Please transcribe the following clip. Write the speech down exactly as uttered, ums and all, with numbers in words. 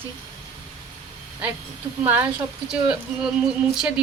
একটু মা সব কিছু মুছে।